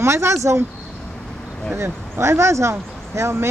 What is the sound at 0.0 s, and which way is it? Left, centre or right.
Speech, right.